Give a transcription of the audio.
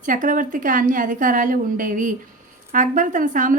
చక్రవర్తికి అన్ని అధికారాలు ఉండేవి. అక్బర్ తన